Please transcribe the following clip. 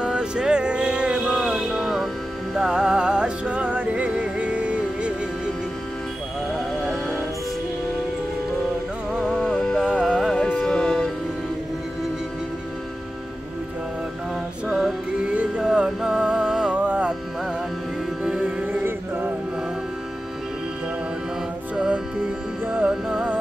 ସେବନ ଦାସରେ, ପାଦ ସେବନ ଦାସରେ। ପୂଜନ ସଖୀ ଜନ ଆତ୍ମା ନିବେଦନ, ପୂଜନ ସଖୀ ଜନ।